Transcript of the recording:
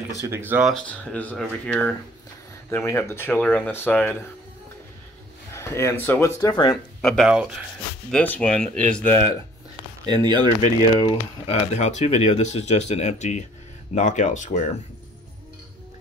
You can see the exhaust is over here. Then we have the chiller on this side. And so what's different about this one is that in the other video, the how-to video, this is just an empty knockout square.